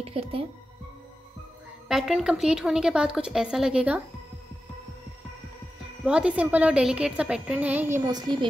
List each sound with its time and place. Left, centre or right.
0.0 s speech: right
1.9 s a woman's voice: centre
6.0 s a woman's voice: centre